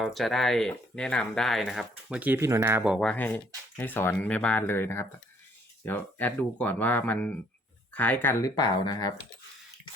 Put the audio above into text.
เราจะได้แนะนำได้นะครับ เมื่อกี้พี่หนูนาบอกว่าให้สอนแม่บ้านเลยนะครับ เดี๋ยวแอดดูก่อนว่ามันคล้ายกันหรือเปล่านะครับ